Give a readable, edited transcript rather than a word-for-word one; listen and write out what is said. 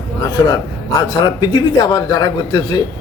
Martial art. আর সারা পৃথিবীতে আবার যারা করতেছে।